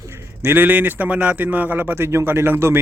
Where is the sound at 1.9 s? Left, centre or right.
Right.